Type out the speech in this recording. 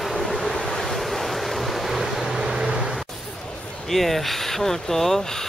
예, 오늘 또.